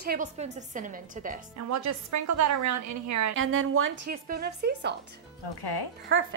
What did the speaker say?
Tablespoons of cinnamon to this. And we'll just sprinkle that around in here, and then 1 teaspoon of sea salt. Okay. Perfect.